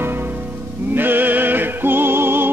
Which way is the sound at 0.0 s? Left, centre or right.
Right.